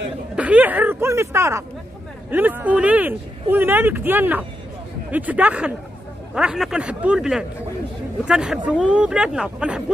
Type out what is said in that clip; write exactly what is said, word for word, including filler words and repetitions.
دغيا يحركوا المسطره، المسؤولين والملك ديالنا يتدخل. راه حنا كنحبوا البلاد وتنحبوا بلادنا وكنحبوا.